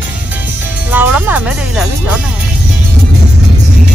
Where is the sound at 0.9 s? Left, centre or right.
Centre.